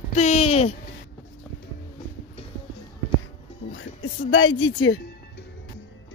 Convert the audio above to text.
Ты! Сюда идите.